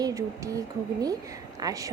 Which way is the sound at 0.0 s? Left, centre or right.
Centre.